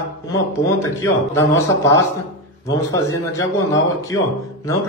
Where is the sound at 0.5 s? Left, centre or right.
Centre.